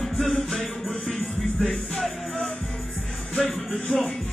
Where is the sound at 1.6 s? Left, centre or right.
Centre.